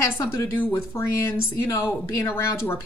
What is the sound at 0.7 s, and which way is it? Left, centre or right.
A woman's voice, left.